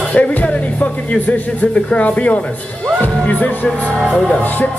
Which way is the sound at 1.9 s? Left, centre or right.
Left.